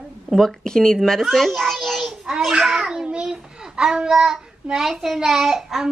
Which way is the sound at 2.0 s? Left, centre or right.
Centre.